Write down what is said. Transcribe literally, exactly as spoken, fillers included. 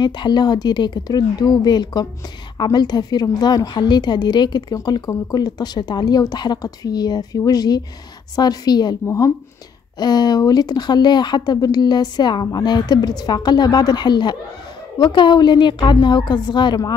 تحلوها direct، ردوا بالكم. عملتها في رمضان وحليتها direct، كي نقول لكم الكل طشت عليا وتحرقت في في وجهي، صار فيا. المهم آه وليت نخليها حتى بالساعة معناها تبرد في عقلها بعد نحلها. وكا ولاني قعدنا هوكا الصغار مع.